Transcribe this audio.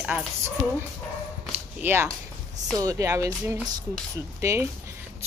At school. Yeah, so they are resuming school today.